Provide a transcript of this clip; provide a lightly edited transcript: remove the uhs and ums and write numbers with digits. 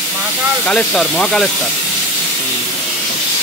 Kaleshwar, Mahakaleshwar.